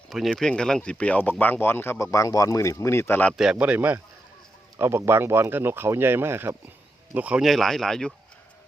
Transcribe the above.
พ่อใหญ่เพ่งกำลังสิไปเอาบักบางบอนครับบักบางบอนมื้อนี้ตลาดแตกบ่ได้มา เอาบักบางบอนก็นกเขาใหญ่มากครับ นกเขาใหญ่หลายหลายอยู่